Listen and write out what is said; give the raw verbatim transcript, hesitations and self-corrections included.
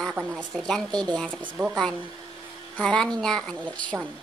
Akon mga estudyante dihan sa Facebookan, harani na ang eleksyon.